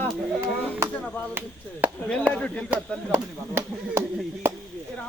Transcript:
বেলটা একটু ঢিল কর, তাহলে যাবেনি ভালো।